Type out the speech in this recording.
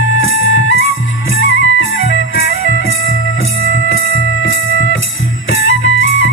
(no speech)